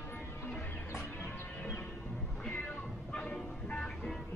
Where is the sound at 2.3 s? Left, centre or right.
Centre.